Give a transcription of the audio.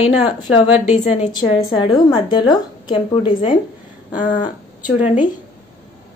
పైన flower design ఇచ్చేసాడు, మధ్యలో కెంపు డిజైన్. చూడండి.